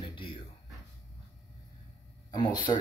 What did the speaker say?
The deal. I'm gonna search.